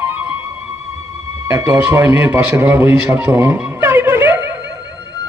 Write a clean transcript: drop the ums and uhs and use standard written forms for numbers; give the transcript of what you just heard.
একটা অসহায় মেয়ের পাশে দাঁড়াবো, এই স্বার্থ আমার। তাই বলে?